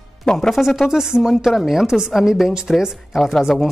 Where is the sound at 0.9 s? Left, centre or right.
Centre.